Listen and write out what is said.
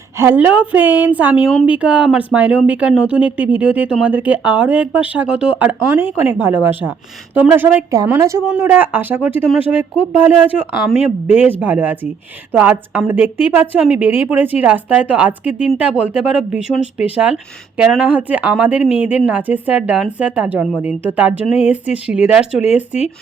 Hello friends, আমি অম্বিকা। আমার smile অম্বিকার নতুন একটি ভিডিওতে তোমাদেরকে আরও একবার স্বাগত আর অনেক অনেক ভালোবাসা। তোমরা সবাই কেমন আছো বন্ধুরা? আশা করছি তোমরা সবাই খুব ভালো আছো। আমিও বেশ ভালো আছি। তো আজ আমরা দেখতেই পাচ্ছ আমি বেরিয়ে পড়েছি রাস্তায়। তো আজকের দিনটা বলতে পারো ভীষণ স্পেশাল, কেননা হচ্ছে আমাদের মেয়েদের নাচের sir, dance sir, তার জন্মদিন। তো তার জন্য এসেছি, শ্রীলেদার্স চলে এসেছি।